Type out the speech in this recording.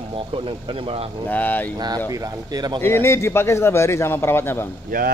Mogok nang dalan malah. Lah iya. Ngapiranti. Ini dipakai setiap hari sama perawatnya, Bang? Ya.